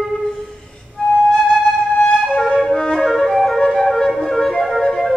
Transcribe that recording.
(no speech)